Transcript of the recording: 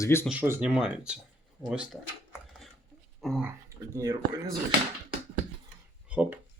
Звісно, що знімаються. Ось так. Однією рукою незручно. Хоп.